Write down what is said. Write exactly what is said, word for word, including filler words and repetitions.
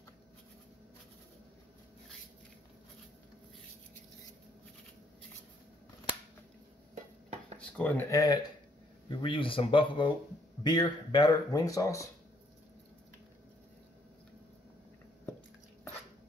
Let's go ahead and add, we were using some buffalo beer batter wing sauce.